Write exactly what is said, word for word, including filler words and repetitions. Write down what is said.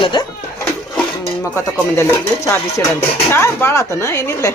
ಅದು ಮುಖ ತಕೊಂಬಂದೆಲ್ಲ ಈಗ ಚಾ ಬಿಸಿಡಂತೆ. ಚಾ ಭಾಳ ಆತನ ಏನಿಲ್ಲ.